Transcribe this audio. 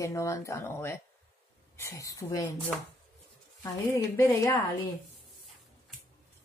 Cioè, stupendo. Ma vedete che bei regali!